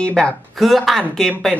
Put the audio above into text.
แบบคืออ่านเกมเป็น